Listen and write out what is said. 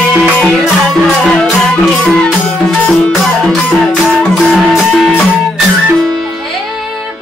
लाज लागे।